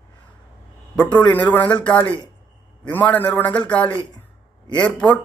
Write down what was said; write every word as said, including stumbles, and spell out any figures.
பெட்ரோலிய நிறுவனங்கள் காலி, விமான நிறுவனங்கள் காலி, ஏர்போர்ட்.